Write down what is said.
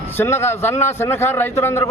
సన్నకారు రైతులందరూ.